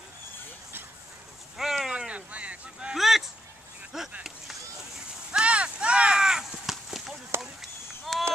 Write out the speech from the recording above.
Blitz!